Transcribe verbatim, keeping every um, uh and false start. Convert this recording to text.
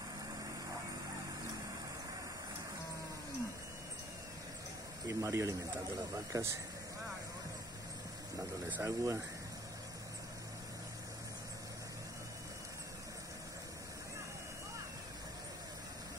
Y Mario alimentando las vacas, dándoles agua.